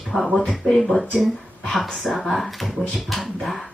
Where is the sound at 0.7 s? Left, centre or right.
Centre.